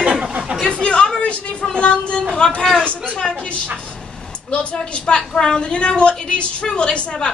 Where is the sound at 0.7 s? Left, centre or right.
Left.